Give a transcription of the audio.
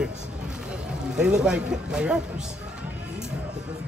They look like rappers.